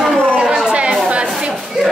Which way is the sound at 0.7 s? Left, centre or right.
Right.